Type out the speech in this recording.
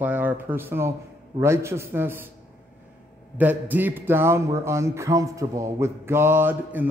By our personal righteousness, that deep down we're uncomfortable with God in